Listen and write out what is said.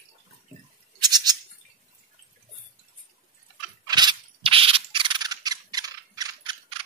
(no speech)